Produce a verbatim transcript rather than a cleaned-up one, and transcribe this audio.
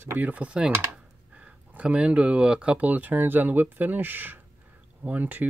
It's a beautiful thing. We'll come into a couple of turns on the whip finish. One, two,